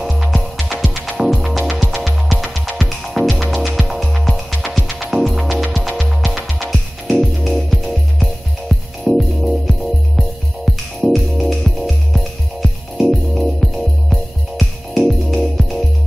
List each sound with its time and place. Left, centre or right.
0.0 s music: centre